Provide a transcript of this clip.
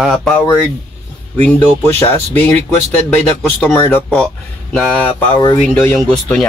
Powered window po siya. Being requested by the customer na po na power window yung gusto niya.